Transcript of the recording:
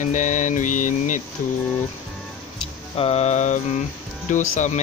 And then we need to do some